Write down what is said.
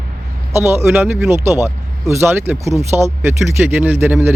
Ama önemli bir nokta var. Özellikle kurumsal ve Türkiye geneli denemeleri.